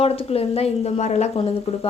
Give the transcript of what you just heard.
தோட்டத்துக்குள்ளே இருந்தால் இந்த மாதிரிலாம் கொண்டு வந்து கொடுப்பாங்க.